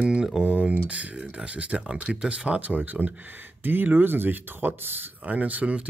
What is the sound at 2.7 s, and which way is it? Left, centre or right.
Speech, right.